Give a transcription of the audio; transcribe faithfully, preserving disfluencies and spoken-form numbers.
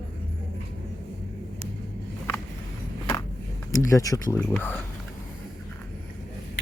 Для чутливих.